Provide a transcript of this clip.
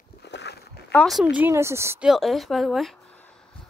Awesome Genius is still it, by the way.